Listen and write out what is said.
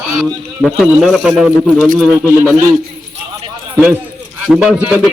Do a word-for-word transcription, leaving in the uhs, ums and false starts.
మొత్తం విమాన ప్రమాదం మృతులు రెండు వందల ఇరవై తొమ్మిది మంది ప్లస్ విమాన సిబ్బంది.